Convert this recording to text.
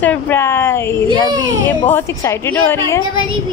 Surprise. अभी ये बहुत एक्साइटेड हो रही है।